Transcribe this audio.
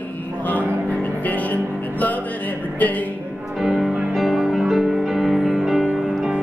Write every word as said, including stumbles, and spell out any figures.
Hunting and fishing and loving every day.